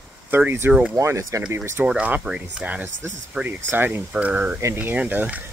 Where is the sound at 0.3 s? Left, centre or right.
Right.